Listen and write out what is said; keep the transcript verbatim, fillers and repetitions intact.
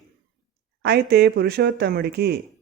అయితే పురుషోత్తముడికి.